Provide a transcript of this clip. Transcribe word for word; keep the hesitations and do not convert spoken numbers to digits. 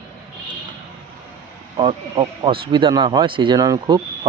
অসুবিধা না হয়, সেই জন্য আমি খুব।